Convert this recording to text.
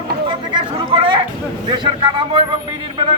থেকে শুরু করে দেশের কাঠামো এবং বিনির্মাণের।